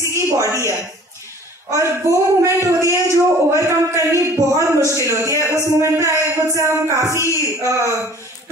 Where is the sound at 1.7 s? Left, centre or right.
Right.